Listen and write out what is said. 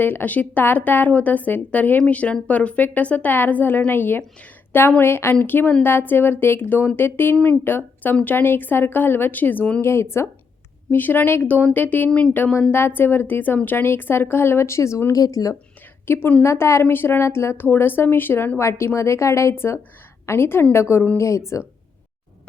अशी तार तयार होत असेल तर हे मिश्रण परफेक्ट असं तयार झालं नाही आहे. त्यामुळे आणखी मंद आचेवरती एक 2 ते 3 मिनटं चमच्याने एकसारखं हलवत शिजवून घ्यायचं. मिश्रण एक 2 ते 3 मिनटं मंद आचेवरती चमच्याने एकसारखं हलवत शिजवून घेतलं की पुन्हा तयार मिश्रणातलं थोडंसं मिश्रण वाटीमध्ये काढायचं आणि थंड करून घ्यायचं.